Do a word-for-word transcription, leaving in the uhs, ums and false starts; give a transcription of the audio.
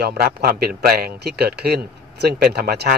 ยอมรับความเปลี่ยนแปลงที่เกิดขึ้นซึ่งเป็นธรรมชาติ